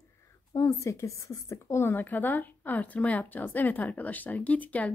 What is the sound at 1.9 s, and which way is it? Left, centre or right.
A woman's voice, left.